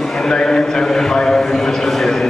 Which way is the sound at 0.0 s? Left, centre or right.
Centre.